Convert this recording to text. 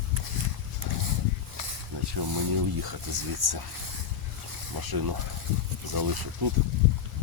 На чому мені уїхати звідси? Машину залишу тут.